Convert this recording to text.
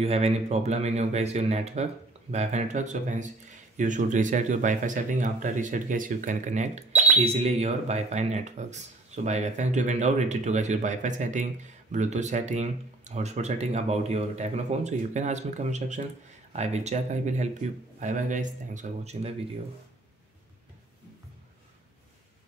You have any problem in your guys your network, Wi-Fi network, so friends, you should reset your Wi-Fi setting. After reset guys, you can connect easily your Wi-Fi networks. So bye guys, thanks to find out related to guys your Wi-Fi setting, Bluetooth setting, hotspot setting about your Tecno phone. So you can ask me comment section. I will check, I will help you. Bye bye guys, thanks for watching the video.